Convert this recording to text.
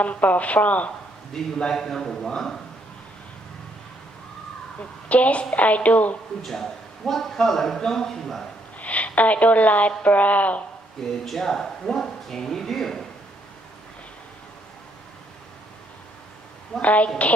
Number 4. Do you like number 1? Yes, I do. Good job. What color don't you like? I don't like brown. Good job. What can you do? I